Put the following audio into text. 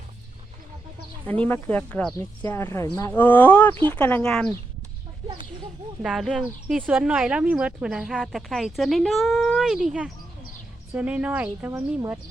อันนี้มะเขือกรอบนี่จะอร่อยมาก โอ้พริกกำลังงาม ดาวเรื่องมีสวนหน่อยแล้วมีหมดหมดนะคะแต่ไข่สวนน้อยๆนี่ค่ะ สวนน้อยๆแต่ว่ามีหมด